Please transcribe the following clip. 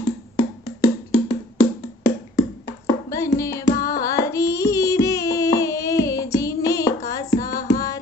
बनवारी रे, जीने का सहारा।